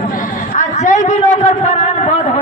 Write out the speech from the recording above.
आ जै दिन ओकर प्राण बध।